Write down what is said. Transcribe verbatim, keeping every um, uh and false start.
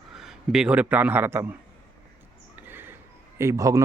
বেঘরে প্রাণ হারাতাম। এই ভগ্ন।